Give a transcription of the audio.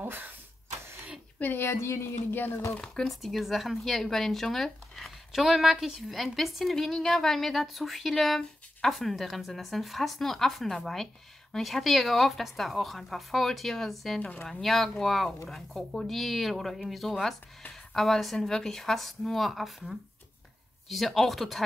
Auf. Ich bin eher diejenige, die gerne so günstige Sachen hier über den Dschungel. Dschungel mag ich ein bisschen weniger, weil mir da zu viele Affen drin sind. Das sind fast nur Affen dabei. Und ich hatte ja gehofft, dass da auch ein paar Faultiere sind oder ein Jaguar oder ein Krokodil oder irgendwie sowas. Aber das sind wirklich fast nur Affen. Die sind auch total